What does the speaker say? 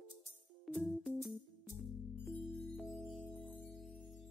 (no speech)